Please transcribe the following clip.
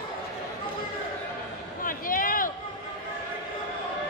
Come on, Duke!